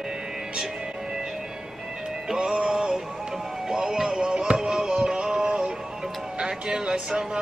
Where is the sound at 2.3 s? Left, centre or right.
Right.